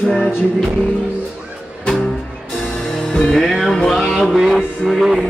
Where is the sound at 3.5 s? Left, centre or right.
Centre.